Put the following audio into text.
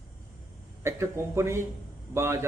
একটা কোম্পানি বা।